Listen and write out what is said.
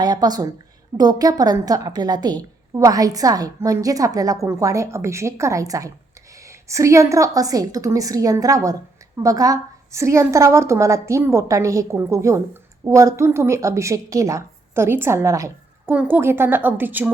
पायापासून डोक्यापर्यंत आपल्याला ते वाहायचं आहे, म्हणजेच आपल्याला कुंकवाने अभिषेक करायचा आहे. श्रीयंत्र असेल तर तुम्ही श्रीयंत्रावर बघा, श्रीयंत्रावर तुम्हाला 3 बोटांनी हे कुंकू घेऊन वरतून तुम्ही अभिषेक केला तरी चालणार आहे. कुंकू घेताना अगदी चिमूट.